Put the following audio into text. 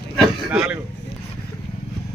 4.